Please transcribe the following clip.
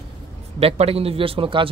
Back পার্টে কিন্তু viewers কোনো কাজ।